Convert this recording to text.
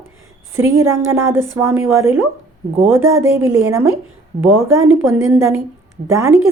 శ్రీరంగనాథ స్వామి వారిలో గోదాదేవి లీనమై భోగాన్ని పొందిందని, దానికి